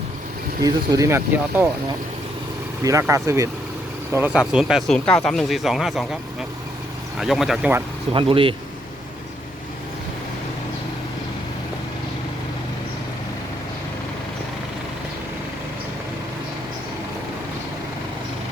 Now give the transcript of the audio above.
อีซูซุดีแม็กเกียร์ออโต้นะครับ วีระคาร์เซอร์วิส โทรศัพท์ 0809314252 ครับนะครับ ยกมาจากจังหวัดสุพรรณบุรี